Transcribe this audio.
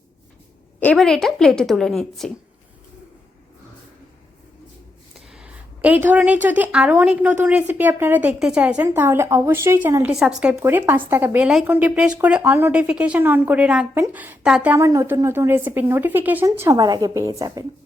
এবার এটা প্লেটে তুলে নিচ্ছি। এই ধরনের যদি আরও অনেক নতুন রেসিপি আপনারা দেখতে চাইছেন, তাহলে অবশ্যই চ্যানেলটি সাবস্ক্রাইব করে পাশে থাকা বেল আইকনটি প্রেস করে all notification on করে রাখবেন, তাতে আমার নতুন নতুন রেসিপির নোটিফিকেশান সবার আগে পেয়ে যাবেন।